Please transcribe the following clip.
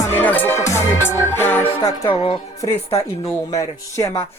Nas, bo kochany Bóg nasz, tak to Frysta i numer, siema.